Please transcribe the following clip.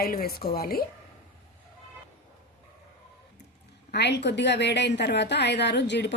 Oil వేసుకోవాలి. Oil కొద్దిగా వేడైన తర్వాత 5-6 జీడిపప్పు.